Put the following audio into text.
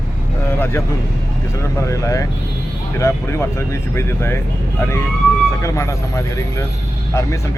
राज्यातून तिसरा नंबर आलेला आहे. तिला पुढील वाटचाल मी शुभेच्छा देत आहे आणि सकल मराठा समाज गडहिंग्लज आर्मी संघ.